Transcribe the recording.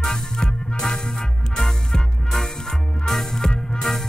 (no speech)